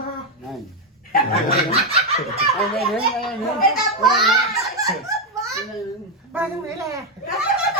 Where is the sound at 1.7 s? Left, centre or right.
Centre.